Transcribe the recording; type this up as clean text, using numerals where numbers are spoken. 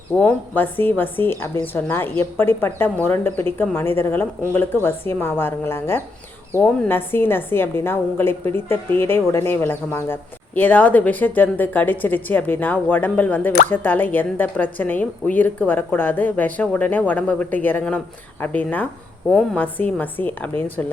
ஓம் வசி வசி அப்படின்னு சொன்னால் எப்படிப்பட்ட முரண்டு பிடிக்கும் மனிதர்களும் உங்களுக்கு வசியமாவாருங்களாங்க. ஓம் நசி நசி அப்படின்னா உங்களை பிடித்த பீடை உடனே விலகுமாங்க. ஏதாவது விஷ ஜந்து கடிச்சிடுச்சு அப்படின்னா உடம்பில் வந்து விஷத்தால் எந்த பிரச்சனையும் உயிருக்கு வரக்கூடாது, விஷம் உடனே உடம்பை விட்டு இறங்கணும் அப்படின்னா ஓம் மசி மசி அப்படின்னு சொல்லுங்க.